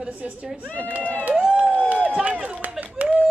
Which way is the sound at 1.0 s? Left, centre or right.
Left.